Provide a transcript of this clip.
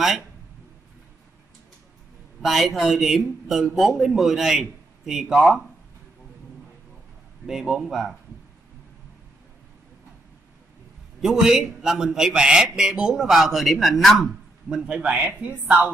Mấy? Tại thời điểm từ 4 đến 10 này thì có B4 vào. Chú ý là mình phải vẽ B4 nó vào thời điểm là 5, mình phải vẽ phía sau.